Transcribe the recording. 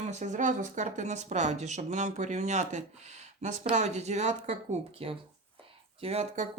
Зразу з карти насправді, щоб нам порівняти. Насправді дев'ятка кубків. Дев'ятка.